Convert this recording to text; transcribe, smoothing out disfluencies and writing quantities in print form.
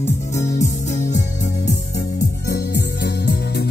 (no speech)